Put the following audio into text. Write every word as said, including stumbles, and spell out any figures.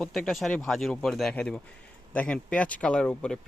প্রত্যেকটা শাড়ি ভাঁজের উপরে দেখা দিব। দেখেন প্যাচ কালারের উপরে।